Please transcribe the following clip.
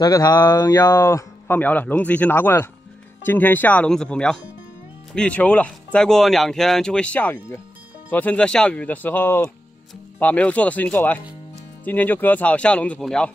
这个塘要放苗了，笼子已经拿过来了，今天下笼子补苗。立秋了，再过2天就会下雨，所以趁着下雨的时候，把没有做的事情做完。今天就割草下笼子补苗。